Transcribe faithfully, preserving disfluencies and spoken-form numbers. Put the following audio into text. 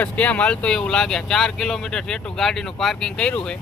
કેમ હાલતો એવું લાગે. ચાર કિલોમીટર સેટું ગાડીનું પાર્કિંગ કર્યું છે.